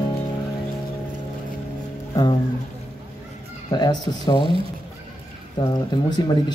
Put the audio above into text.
Der erste Song, da muss ich mal die